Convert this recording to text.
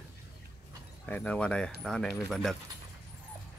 Đây, nó qua đây đó anh em vện đực.